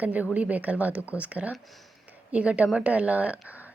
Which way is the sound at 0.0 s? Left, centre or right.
Right.